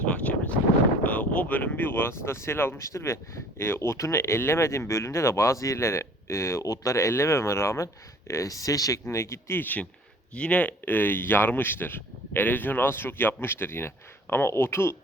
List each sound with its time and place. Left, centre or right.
0.0 s wind noise: left
1.0 s speech: left
2.8 s speech: left
8.3 s speech: left
9.0 s speech: left
9.6 s speech: left
10.3 s speech: centre; by 14.9 s left